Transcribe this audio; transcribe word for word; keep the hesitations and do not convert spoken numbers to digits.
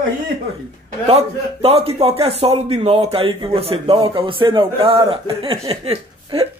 Toque, toque qualquer solo de noca aí que você toca, você não é o cara.